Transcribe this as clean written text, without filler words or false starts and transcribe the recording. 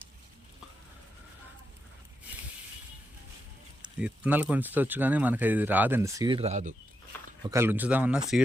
విత్తనాలు ఉంచుకోవచ్చు కానీ మనకి అది రాదండి, సీడ్ రాదు. ఒకవేళ ఉంచుదామన్నా సీడ్.